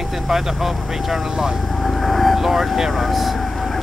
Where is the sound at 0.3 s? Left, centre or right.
Centre.